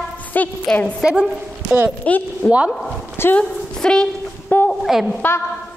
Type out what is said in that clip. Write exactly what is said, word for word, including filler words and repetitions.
six and seven, eight, one, two, three, four and five.